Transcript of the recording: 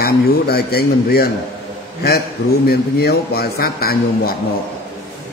តាមយូរដល់ចេញមិនរៀន ហេតុគ្រូមានភ្ញៀវបរិស័ទតាមញោមវត្តមក។